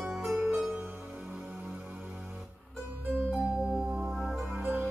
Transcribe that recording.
(no speech)